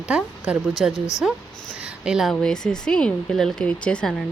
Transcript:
కర్బూజా జ్యూసు ఇలా వేసేసి పిల్లలకి ఇచ్చేసానండి.